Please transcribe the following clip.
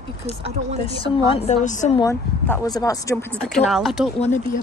Because I don't want to be a There was someone that was about to jump into the canal. I don't want to be a